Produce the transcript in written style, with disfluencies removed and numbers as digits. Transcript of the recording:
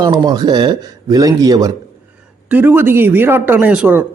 விளங்கியவர். திருவதிகை வீரட்டானேஸ்வரர்.